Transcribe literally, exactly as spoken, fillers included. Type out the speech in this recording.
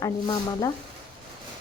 आणि मामाला.